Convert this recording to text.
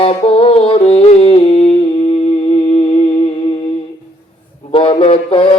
কবরে, বলতো।